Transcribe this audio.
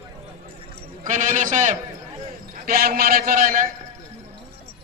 कनवले साहेब, tag मारायचा राहिलाय.